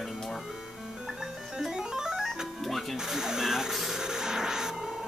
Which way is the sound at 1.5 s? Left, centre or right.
Centre.